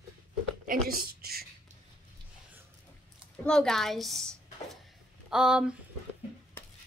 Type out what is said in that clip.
And just hello guys.